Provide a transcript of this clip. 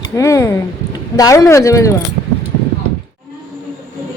দারুণ হয়েছে মেজমা।